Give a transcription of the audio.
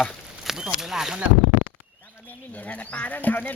ไม่ต้องไปลากมันแล้ว จับมาแม่นนี่นี่นะปลานั่นเอาเนี่ย